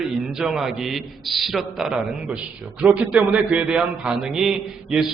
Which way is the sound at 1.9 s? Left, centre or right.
Centre.